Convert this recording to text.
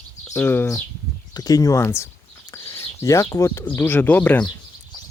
Такий нюанс. Як от дуже добре.